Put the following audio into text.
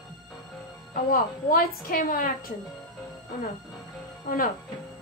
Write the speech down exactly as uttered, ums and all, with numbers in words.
Oh wow, lights, camera, action. Oh no. Oh no.